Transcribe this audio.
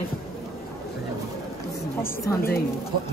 3000円。